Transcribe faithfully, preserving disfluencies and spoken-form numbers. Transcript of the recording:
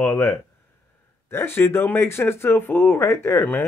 All that. That shit don't make sense to a fool right there, man.